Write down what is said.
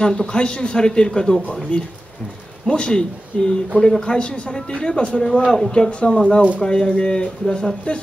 ゃんと回収されているかどうかを見る。もしこれが回収されていれば、それはお客様がお買い上げくださって。